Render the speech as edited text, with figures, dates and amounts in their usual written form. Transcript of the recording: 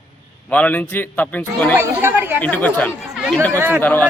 వాళ్ళ నుంచి తప్పించుకొని ఇంటికి వచ్చాను. ఇంటికి వచ్చిన తర్వాత.